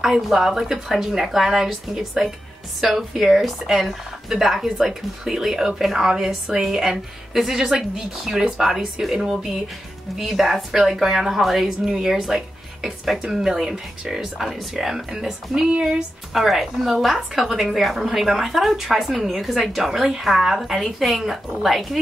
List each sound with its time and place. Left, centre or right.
0.0 s a woman's voice: centre
10.1 s a woman's voice: centre
16.3 s a woman's voice: centre